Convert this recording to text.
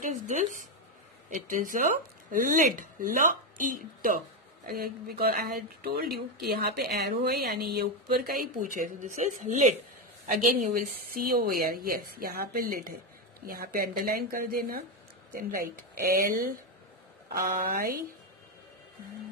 Is this? It is a lid. L E T. Because I had told you कि यहाँ पे arrow है, यानी ये ऊपर का ही पूछे, so this is lid. Again you will see over here, yes, यहाँ पे lid है, यहाँ पे अंडरलाइन कर देना, then write L I.